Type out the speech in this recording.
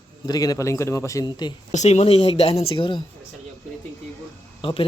Diri ka na palingkod ang mga pasyente. Kasi mo na higdaanan siguro. Sir, yung operating table. Oh,